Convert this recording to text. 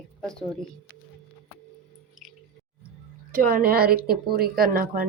કચોરી. જો આને આ રીતની પૂરી કરી નાખવાની.